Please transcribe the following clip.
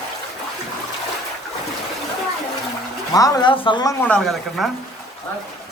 మామూలుగా చల్లంగా ఉండాలి కదా ఇక్కడ.